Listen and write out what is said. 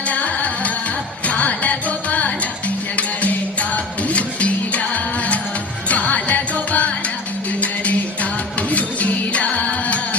ബാലഗോപാല ഞങ്ങളെ കാക്കും സുശീല, ബാലഗോപാല ഞങ്ങളെ കാക്കും സുശീല.